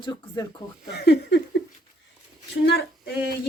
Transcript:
Çok güzel koktu. Şunlar.